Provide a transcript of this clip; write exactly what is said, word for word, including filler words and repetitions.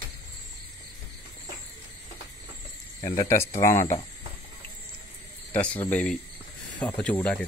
എന്റെ ടെസ്റ്ററാണ് കേട്ടോ, tester baby. അപ്പോൾ ചൂടാക്കി.